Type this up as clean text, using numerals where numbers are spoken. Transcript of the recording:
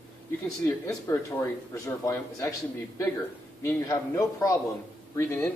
You can see your inspiratory reserve volume is actually going to be bigger, meaning you have no problem breathing in.